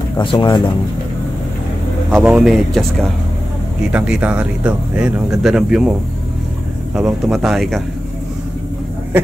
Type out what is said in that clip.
Kaso nga lang, habang umi-adjust ka, kitang-kita ka rito. Ayan, oh, ang ganda ng view mo. Habang tumatay ka.